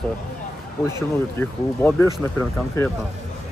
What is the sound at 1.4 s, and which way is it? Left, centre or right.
Speech, centre.